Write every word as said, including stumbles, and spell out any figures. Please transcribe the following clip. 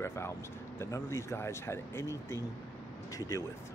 Albums that none of these guys had anything to do with.